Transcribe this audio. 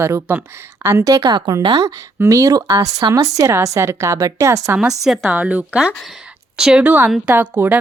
స్వరూపం. అంతేకాకుండా మీరు ఆ సమస్య రాశారు కాబట్టి ఆ సమస్య తాలూకా చెడు అంతా కూడా.